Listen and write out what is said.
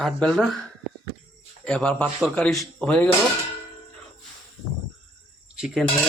কাঠবেল না, এবার ভাত তরকারি হয়ে গেল, চিকেন হয়ে।